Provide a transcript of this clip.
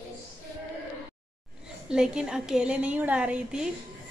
लेकिन अकेले नहीं उड़ा रही थी।